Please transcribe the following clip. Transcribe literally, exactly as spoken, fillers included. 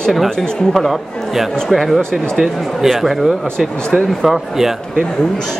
Jeg nogensinde skulle holde op, Ja. så skulle jeg have noget at sætte i stedet. Jeg Ja. skulle have noget at sætte i stedet for Ja. den rus.